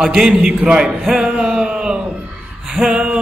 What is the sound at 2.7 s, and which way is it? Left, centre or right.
Speech, centre.